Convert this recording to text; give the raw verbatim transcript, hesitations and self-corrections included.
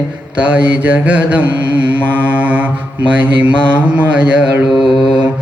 ತಾಯಿ ಜಗದಮ್ಮ ಮಹಿಮಾಮಯಳು.